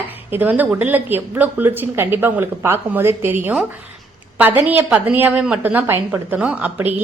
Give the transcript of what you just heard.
இது வந்து உடலுக்கு எவ்வளோ குளிர்ச்சின்னு கண்டிப்பாக உங்களுக்கு பார்க்கும்போதே தெரியும். பதனியை பதனியாவே மட்டும்தான் பயன்படுத்தணும். அப்படி.